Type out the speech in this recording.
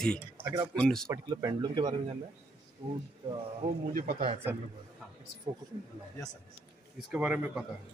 थी। अगर आपको इस पर्टिकुलर पेंडुलम के बारे में जानना है तो वो मुझे पता है पेंडुलम, हाँ, it's Foucault pendulum. Yes sir. इसके बारे में पता है।